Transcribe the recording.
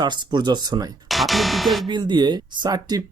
Charge প্রযোজ্য নয়। আপনি বিকাশ বিল দিয়ে 4টি